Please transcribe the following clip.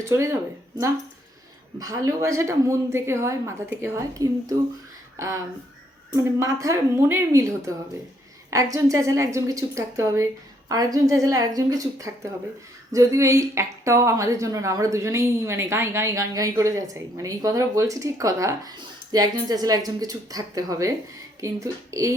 চলে যাবে না। ভালোবাসাটা মন থেকে হয়, মাথা থেকে হয়, কিন্তু মানে মাথার মনের মিল হতে হবে। একজন চেঁচালে একজনকে চুপ থাকতে হবে, আরেকজন চেঁচালে আরেকজনকে চুপ থাকতে হবে। যদিও এই একটাও আমাদের জন্য না, আমরা দুজনেই মানে গাই গাই গাই গাই করে চেঁচাই। মানে এই কথাটা বলছি ঠিক কথা যে একজন চেঁচালে একজনকে চুপ থাকতে হবে, কিন্তু এই।